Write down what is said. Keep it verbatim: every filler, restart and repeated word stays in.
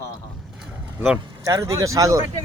Loan. চারিদিকে সাগর।